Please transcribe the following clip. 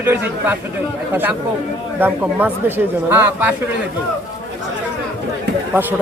500 দাম কম। দাম কম, মাছ বেশি এই জন্য। হ্যাঁ, 500 টাকা। 500।